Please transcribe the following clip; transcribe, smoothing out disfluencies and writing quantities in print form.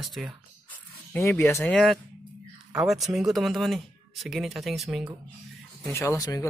Tuh ya. Ini biasanya awet seminggu teman-teman nih. Segini cacing seminggu. Insya Allah seminggu.